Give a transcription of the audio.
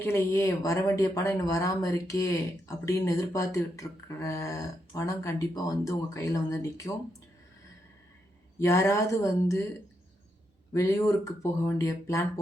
கிடைக்கலையே, வர வேண்டிய பணம் இன்னும் வராமல் இருக்கே அப்படின்னு எதிர்பார்த்துக்கிட்டு இருக்கிற பணம் கண்டிப்பாக வந்து உங்கள் கையில் வந்து நிற்கும். யாராவது வந்து வெளியூருக்கு போக வேண்டிய பிளான்.